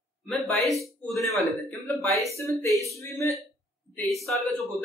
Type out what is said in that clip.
मैं 22 कूदने वाले थे, कि मतलब 22 से मैं 23वीं में, 23 साल का जो होता।